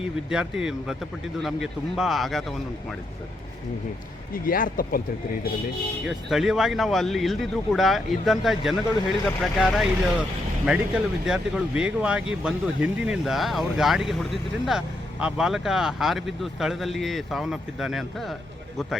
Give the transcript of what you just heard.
ಈ ವಿದ್ಯಾರ್ಥಿ ಮೃತಪಟ್ಟಿದ್ದು ನಮಗೆ ತುಂಬ ಆಘಾತವನ್ನು ಉಂಟು ಮಾಡಿದೆ ಸರ್. ಈಗ ಯಾರು ತಪ್ಪಂತ ಹೇಳ್ತೀರಿ ಇದರಲ್ಲಿ? ಈಗ ಸ್ಥಳೀಯವಾಗಿ ನಾವು ಅಲ್ಲಿ ಇಲ್ದಿದ್ರೂ ಕೂಡ ಇದ್ದಂಥ ಜನಗಳು ಹೇಳಿದ ಪ್ರಕಾರ ಇದು ಮೆಡಿಕಲ್ ವಿದ್ಯಾರ್ಥಿಗಳು ವೇಗವಾಗಿ ಬಂದು ಹಿಂದಿನಿಂದ ಅವ್ರ ಗಾಡಿಗೆ ಹೊಡೆದಿದ್ದರಿಂದ ಆ ಬಾಲಕ ಹಾರಿ ಬಿದ್ದು ಸ್ಥಳದಲ್ಲಿಯೇ ಸಾವನ್ನಪ್ಪಿದ್ದಾನೆ ಅಂತ ಗೊತ್ತಾಗಿದೆ.